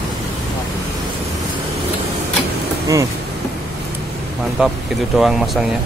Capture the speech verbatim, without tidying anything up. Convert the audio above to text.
Hmm. Mantap, gitu doang masangnya.